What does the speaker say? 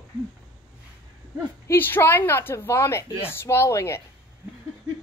He's trying not to vomit. He's swallowing it.